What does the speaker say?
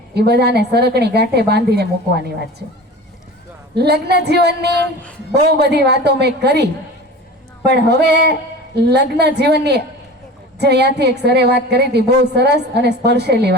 એ બધાને સરકણી ગાંઠે બાંધીને મૂકવાની વાત છે. લગ્ન જીવનની બહુ બધી વાતો મેં કરી, પણ હવે લગ્ન જીવનની જે અહીંયાથી એક સરે વાત કરી હતી, બહુ સરસ અને સ્પર્શેલી.